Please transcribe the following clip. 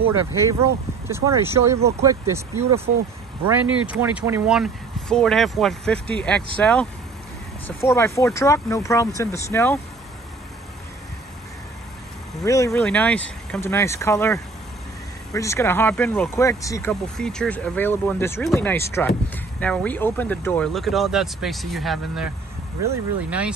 Ford of Haverhill. Just wanted to show you real quick this beautiful brand new 2021 Ford F-150 XL. It's a 4x4 truck, no problems in the snow. Really, really nice. Comes a nice color. We're just gonna hop in real quick, see a couple features available in this really nice truck. Now, when we open the door, look at all that space that you have in there. Really, really nice.